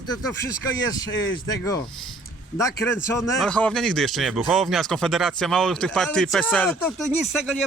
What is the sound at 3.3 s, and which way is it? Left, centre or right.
Speech, centre.